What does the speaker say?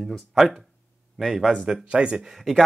Halt! Nee, ich weiß es nicht. Scheiße. Egal.